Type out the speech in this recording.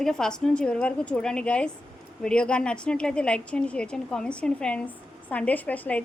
First నుంచి చివరి వరకు చూడండి గైస్. వీడియో కానీ నచ్చినట్లయితే లైక్ చేయండి, షేర్ చేయండి, కామెంట్స్ చేయండి friends. Sunday special అయితే.